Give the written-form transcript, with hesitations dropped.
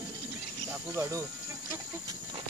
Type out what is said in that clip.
चाकू काढू.